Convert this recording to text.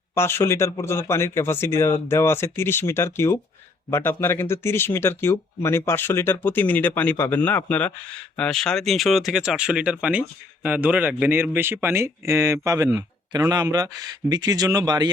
500 litre পর্যন্ত পানির capacity দেওয়া আছে, 30 metre cube. But আপনারা কিন্তু 30 মিটার কিউব মানে 500 লিটার প্রতি মিনিটে পানি পাবেন না। আপনারা 350 থেকে 400 লিটার পানি ধরে রাখবেন, এর বেশি পানি পাবেন না। কেননা আমরা বিক্রির জন্য বাড়ি।